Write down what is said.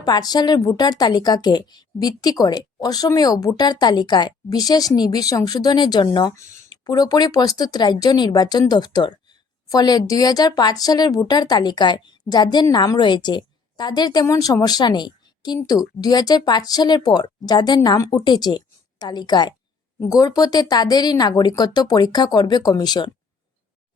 5 সালের ভোটার তালিকাকে ভিত্তি করে অসমেও ভোটার তালিকায় বিশেষ নিবিড় সংশোধনের জন্য পুরোপুরি প্রস্তুত রাজ্য নির্বাচন দফতর। ফলে 2005 সালের ভোটার তালিকায় যাদের নাম রয়েছে তাদের তেমন সমস্যা নেই, কিন্তু 2005 সালের পর যাদের নাম উঠেছে তালিকায়, ঘুরপথে তাদেরই নাগরিকত্ব পরীক্ষা করবে কমিশন।